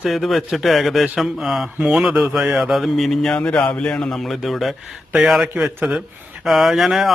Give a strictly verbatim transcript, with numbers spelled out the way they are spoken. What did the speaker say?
ചെയ്ത് വെച്ചിട്ട് ഏകദേശം ആ, മൂന്ന് ദിവസമായി. അതായത് മിനിഞ്ഞാന്ന് രാവിലെയാണ് നമ്മളിതിവിടെ തയ്യാറാക്കി വെച്ചത്. ഞാൻ.